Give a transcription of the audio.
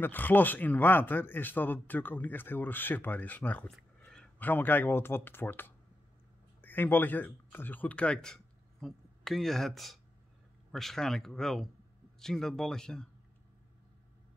Met glas in water is dat het natuurlijk ook niet echt heel erg zichtbaar is. Nou goed, we gaan maar kijken wat het wordt. Eén balletje, als je goed kijkt, dan kun je het waarschijnlijk wel zien, dat balletje.